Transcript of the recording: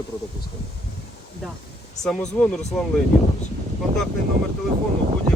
Протокол складу. Да. Самозвон Руслан Леонідович. Контактний номер телефону будь.